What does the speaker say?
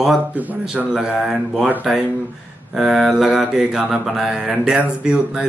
बहुत प्रिपरेशन लगा है एंड बहुत टाइम लगा के गाना बनाया है एंड डांस भी उतना ही।